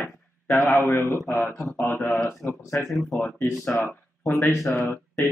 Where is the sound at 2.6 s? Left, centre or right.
Left.